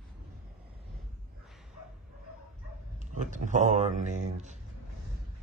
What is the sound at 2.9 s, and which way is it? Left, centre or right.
Speech, right.